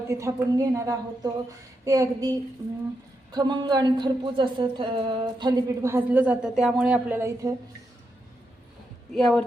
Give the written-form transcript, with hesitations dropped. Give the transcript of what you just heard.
थापून घेणार आहोत. ते अगदी खमंग आणि खरपूस असं थालीपीठ भाजलं जातं, त्यामुळे आपल्याला इथं यावर.